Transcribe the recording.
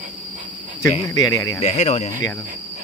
Trứng đẻ. Đẻ hết rồi. Đẻ rồi.